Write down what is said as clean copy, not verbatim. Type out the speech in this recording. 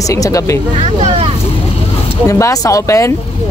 Gising sa gabi. Yung bus na open?